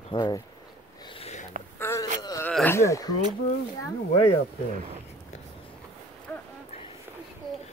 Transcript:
Alright. Isn't that cool, bro? Yeah. You're way up there.